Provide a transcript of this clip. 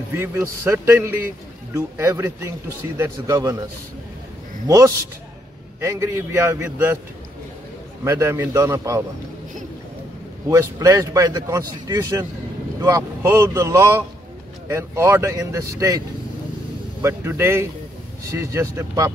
We will certainly do everything to see that governance. Most angry we are with that Madam in Dona Paula, who has pledged by the Constitution to uphold the law and order in the state. But today, she is just a puppet.